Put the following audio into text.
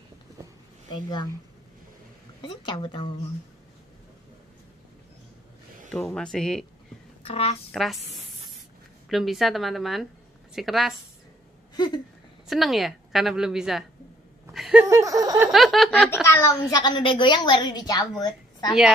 Pegang. Masih cabut sama Mama. Tuh masih keras. Keras. Belum bisa teman-teman. Masih keras. Seneng ya karena belum bisa. Nanti kalau misalkan udah goyang baru dicabut. Iya.